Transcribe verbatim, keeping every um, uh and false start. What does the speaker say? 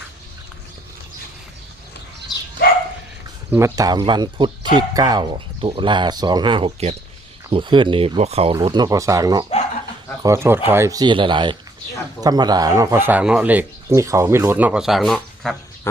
มาตามวันพุธที่ เก้า ตุลา สองห้าหกเจ็ดเมื่อคืนนี่บ่เขาหลุดเนาะพอสร้างเนาะ ขอโทษขอ FC หลาย ๆ ธรรมดาเนาะพอสร้างเนาะเลขมีเขามีหลุดเนาะพอสร้างเนาะ ครับ